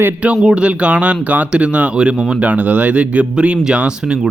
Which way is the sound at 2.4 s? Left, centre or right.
Right.